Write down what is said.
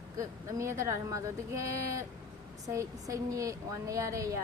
သမီးရဲ့အသက်တာထဲမှာဆိုတကယ်စိတ်ညစ်ဝမ်းနည်းရတဲ့အရာ။